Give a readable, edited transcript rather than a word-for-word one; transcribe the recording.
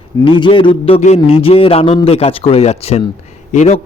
নিজের উদ্যোগে নিজের আনন্দে কাজ করে যাচ্ছেন। এরকম।